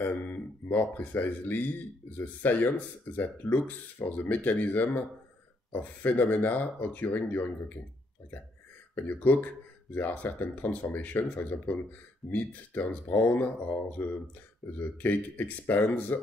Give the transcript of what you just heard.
And more precisely, the science that looks for the mechanism of phenomena occurring during cooking. Okay. When you cook, there are certain transformations. For example, meat turns brown, or the cake expands,